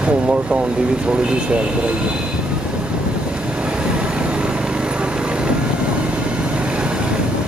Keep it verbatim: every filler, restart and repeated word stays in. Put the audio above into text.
عمر town دی وی تھوڑی جیہی سیر کرائیے۔